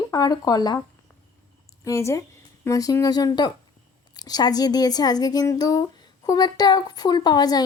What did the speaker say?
আর কলা। এই যে মা সিংহাসনটা সাজিয়ে দিয়েছে। আজকে কিন্তু খুব একটা ফুল পাওয়া যায়।